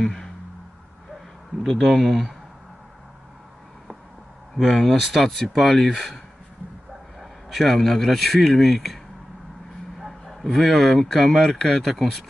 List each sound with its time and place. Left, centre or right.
1.6 s speech: centre
4.6 s speech: centre